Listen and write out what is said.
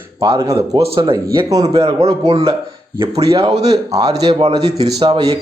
பாருங்கள், அந்த போஸ்டரில் இயக்குனர் பேரை கூட போடல. எப்படியாவது ஆர்ஜே பாலாஜி த்ரிஷாவை.